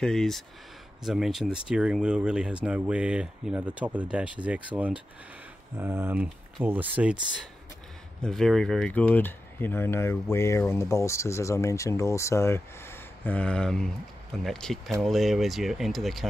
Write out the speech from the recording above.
Keys. As I mentioned, the steering wheel really has no wear. You know, the top of the dash is excellent. All the seats are very, very good. You know, no wear on the bolsters, as I mentioned also. On that kick panel there as you enter the car.